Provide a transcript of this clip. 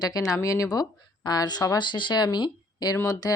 এটাকে নামিয়ে নেব। আর সবার শেষে আমি এর মধ্যে